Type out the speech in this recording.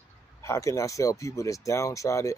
How can I sell people that's downtrodden?